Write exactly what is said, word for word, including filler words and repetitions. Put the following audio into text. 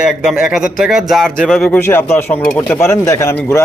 একদম এক হাজার টাকা। যার যেভাবে খুশি আপনারা সংগ্রহ করতে পারেন। দেখেন আমি ঘুরে।